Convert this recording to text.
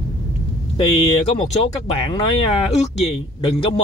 Thì có một số các bạn nói ước gì đừng có.